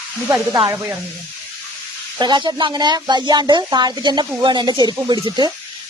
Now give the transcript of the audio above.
ഇനി പതുക്കെ താഴെ പോയി ഇറങ്ങി. പ്രകാശേട്ടൻ അങ്ങനെ വയ്യാണ്ട് താഴത്തേക്ക് തന്നെ പോവാണ്, എന്റെ ചെരുപ്പും പിടിച്ചിട്ട്.